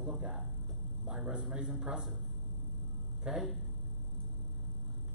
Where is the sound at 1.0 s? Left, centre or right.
Right.